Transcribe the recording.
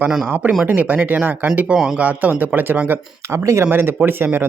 பண்ணணும். அப்படி மட்டும் நீ பண்ணிட்டேன்னா கண்டிப்பாக அவங்க அத்தை வந்து பொழைச்சிருவாங்க அப்படிங்கிற மாதிரி இந்த போலீஸ் சாமியார்.